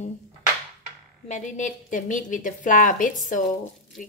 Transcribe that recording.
Marinate the meat with the flour a bit so we